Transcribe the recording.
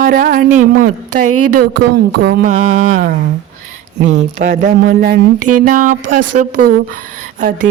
రాణి ముత్తైదు కుంకుమ, నీ పదములంటి నా పసుపు అతి.